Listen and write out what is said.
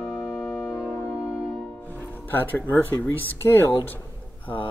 Patrick Murphy rescaled.